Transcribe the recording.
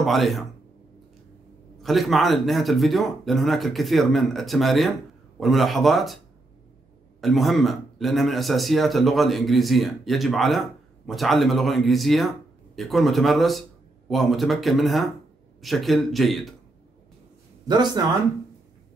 عليها. خليك معنا لنهاية الفيديو لأن هناك الكثير من التمارين والملاحظات المهمة، لأنها من أساسيات اللغة الإنجليزية. يجب على متعلم اللغة الإنجليزية يكون متمرس ومتمكن منها بشكل جيد. درسنا عن.